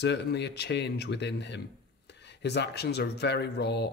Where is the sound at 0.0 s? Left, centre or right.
Left.